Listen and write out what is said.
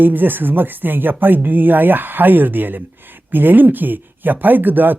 Sızmak isteyen yapay dünyaya hayır diyelim. Bilelim ki yapay gıda.